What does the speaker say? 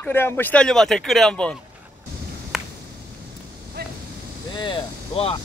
댓글에 한번 시달려봐. 댓글에 한번. 네, 좋아.